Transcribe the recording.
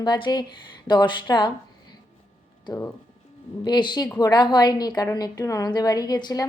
বাজে 10টা। তো বেশি ঘোরা হয়নি, কারণ একটু ননদের বাড়ি গেছিলাম।